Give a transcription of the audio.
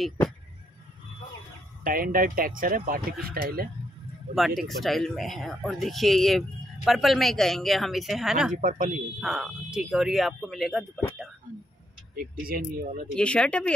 Tie and die texture है, batik style है, batik style में है। और देखिए ये पर्पल में ही कहेंगे हम इसे, है ना? हाँ जी, पर्पल ही है। हाँ ठीक है। और ये आपको मिलेगा दुपट्टा। एक डिजाइन ये वाला, ये शर्ट है।